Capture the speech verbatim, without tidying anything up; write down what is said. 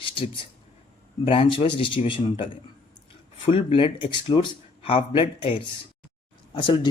Strips. Branch wise distribution ఉంటుంది. Full blood excludes half blood heirs. అసలు.